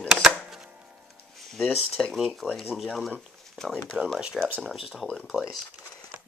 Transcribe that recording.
This technique, ladies and gentlemen, and I'll even put it on my strap sometimes just to hold it in place.